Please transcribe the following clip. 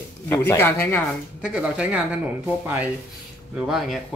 อยู่ที่การใช้งาน ถ้าเกิดเราใช้งานถนนทั่วไป หรือว่าอย่างเงี้ย